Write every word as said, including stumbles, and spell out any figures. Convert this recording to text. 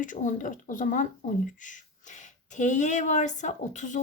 üç, on dört. O zaman on üç. T Y varsa otuz.